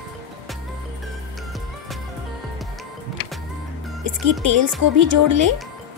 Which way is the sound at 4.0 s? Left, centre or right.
Right.